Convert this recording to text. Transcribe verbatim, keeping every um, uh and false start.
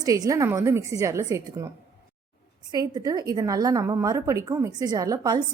ஸ்டேஜில் நம்ம வந்து மிக்ஸி ஜாரில் சேர்த்துக்கணும். சேர்த்துட்டு இதை நல்லா நம்ம மறுபடிக்கும் மிக்ஸி ஜாரில் பல்ஸ்.